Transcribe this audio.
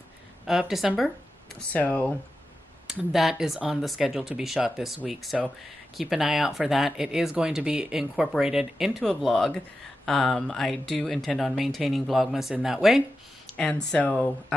of December. So that is on the schedule to be shot this week. So keep an eye out for that. It is going to be incorporated into a vlog. I do intend on maintaining Vlogmas in that way. And so